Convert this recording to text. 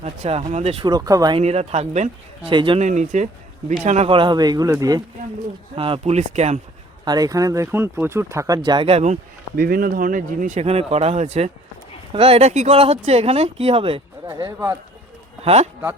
আচ্ছা, আমাদের সুরক্ষা বাহিনীরা থাকবেন, সেই জন্য নিচে বিছানা করা হবে এগুলো দিয়ে। হ্যাঁ, পুলিশ ক্যাম্প। আর এখানে দেখুন প্রচুর থাকার জায়গা এবং বিভিন্ন ধরনের জিনিস এখানে করা হয়েছে। কাকা, এটা কি করা হচ্ছে এখানে? কি হবে? হ্যাঁ।